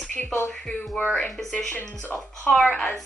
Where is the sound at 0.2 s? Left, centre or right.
Left.